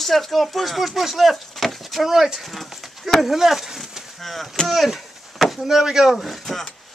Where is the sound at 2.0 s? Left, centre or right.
Centre.